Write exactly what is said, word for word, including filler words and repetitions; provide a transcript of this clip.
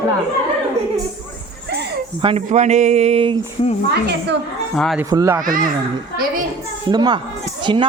పండి పండి. ఆ, అది ఫుల్ ఆకలి మీద ఉంది. ఉందమ్మా చిన్న.